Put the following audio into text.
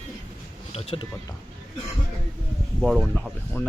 এটা হচ্ছে দুপাট্টা, বড় ওড়না হবে, ওড়না।